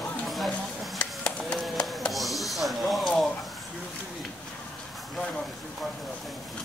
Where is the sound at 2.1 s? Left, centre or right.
Centre.